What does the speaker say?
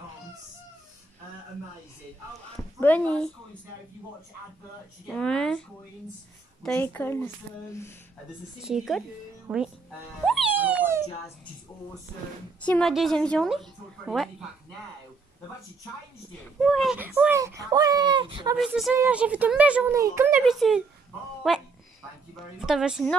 Bonnie. Ouais. T'as école? C'est école? Oui. Oui. C'est ma deuxième journée? Ouais. Ouais. En plus de ça, hier, j'ai fait une belle journée, comme d'habitude. Ouais. Putain, c'est.